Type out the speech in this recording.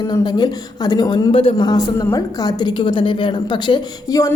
എന്നുണ്ടെങ്കിൽ അതിന് 9 മാസം നമ്മൾ കാത്തിരിക്കുക തന്നെ വേണം. പക്ഷേ ഈ